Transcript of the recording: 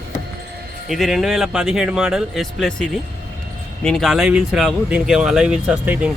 ఇది 2017 model S plus ఇది. దీనికి అలాయ్ వీల్స్ రావు, దీనికి ఏమో అలాయ్ వీల్స్ వస్తాయి, దీనికి.